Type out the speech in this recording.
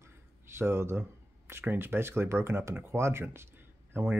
So the screen's basically broken up into quadrants. And when